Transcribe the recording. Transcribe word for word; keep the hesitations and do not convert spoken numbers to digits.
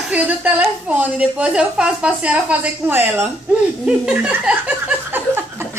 Fio do telefone, depois eu faço pra senhora fazer com ela.